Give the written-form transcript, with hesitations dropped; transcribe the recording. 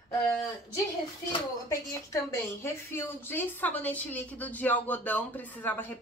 De refil, eu peguei aqui também refil de sabonete líquido de algodão, precisava